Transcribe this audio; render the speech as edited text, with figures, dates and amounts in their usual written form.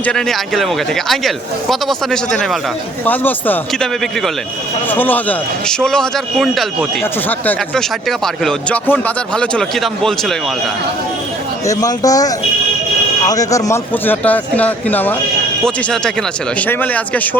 জেনে নিই আঙ্কেলের মুখে থেকে। আঙ্কেল, কত বস্তা নিয়ে এসেছেন এই মালটা? 5 বস্তা। কি দামে বিক্রি করলেন? 16,000। 16,000 কুইন্টাল প্রতি। 160 টাকা। 160 টাকা পার কিলো। যখন বাজার ভালো ছিল কি দাম বলছিল এই মালটা? এই মালটা আগেকার মাল 25,000 টাকা কিনা আমার। 25,000 টাকা কেনা ছিল, সেই মালে আজকে।